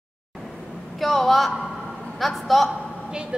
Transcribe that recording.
今日は夏とケイト。